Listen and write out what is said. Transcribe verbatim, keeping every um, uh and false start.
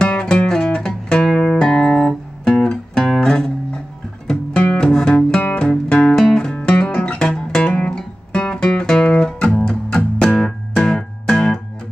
(no speech)